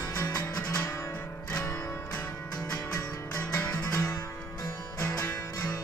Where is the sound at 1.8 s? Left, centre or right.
Left.